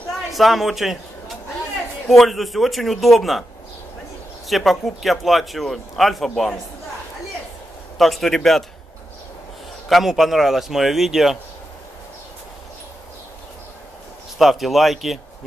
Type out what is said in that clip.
Сам очень пользуюсь, очень удобно. Все покупки оплачиваю. Альфа-банк. Так что, ребят, кому понравилось мое видео, ставьте лайки.